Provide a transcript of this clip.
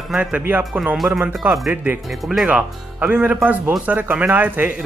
रखना है, तभी आपको नवंबर मंथ का अपडेट देखने को मिलेगा। अभी मेरे पास बहुत सारे कमेंट आए थे।